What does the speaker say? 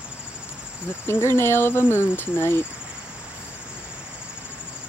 The fingernail of a moon tonight.